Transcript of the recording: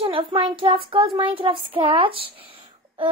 Of Minecraft called Minecraft Scratch.